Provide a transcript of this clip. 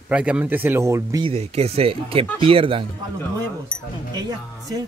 Prácticamente se los olvide, que pierdan. A los nuevos, ellas se